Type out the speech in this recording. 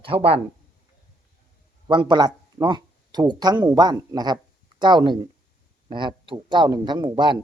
ชาวบ้าน วังประหลัดเนาะถูกทั้งหมู่บ้านนะครับ91นะครับถูก91ทั้งหมู่บ้าน